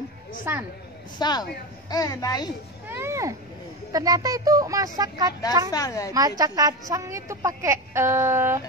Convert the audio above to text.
San. Sang. Naik. Ternyata itu masak kacang, Dasar ya, masak kacang itu pakai.